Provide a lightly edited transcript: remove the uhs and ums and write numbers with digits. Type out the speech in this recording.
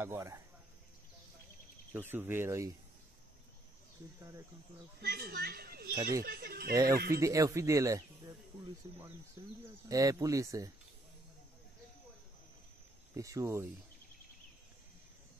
Agora. Seu chuveiro aí. Cadê? É o filho dele, é. É polícia, mora não sei onde é. É polícia. Fechou aí.